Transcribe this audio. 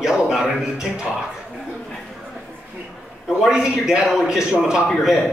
Yell about it in a TikTok. And why do you think your dad only kissed you on the top of your head?